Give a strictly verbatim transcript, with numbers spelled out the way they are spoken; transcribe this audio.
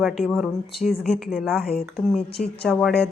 वाटी भरून चीज घेतलेला आहे. तुम्ही चीजच्या वड्या.